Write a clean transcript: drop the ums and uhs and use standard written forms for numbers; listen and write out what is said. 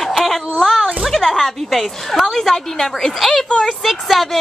And Lolly, look at that happy face. Lolly's ID number is A467.